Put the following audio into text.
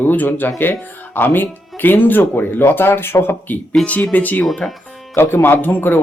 প্রয়োজন যাকে আমি কেন্দ্র করে, লতার স্বভাব কি? পেঁচিয়ে পেঁচিয়ে ওঠা, কাউকে মাধ্যম করে।